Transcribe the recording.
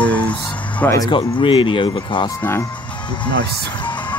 Right, it's got really overcast now. Nice.